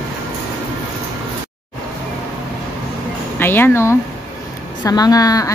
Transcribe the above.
Ayan oh. Sa mga